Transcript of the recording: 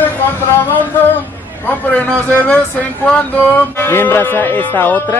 Contrabando, cómprenos de vez en cuando. Bien, raza, esta otra.